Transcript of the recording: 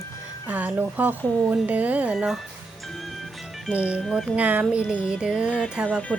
หลวงพ่อคูณเด้อเนาะ นี่งดงามอีหลีเด้อ ถ้าว่าผู้